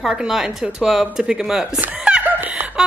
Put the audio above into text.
Parking lot until 12 to pick him up.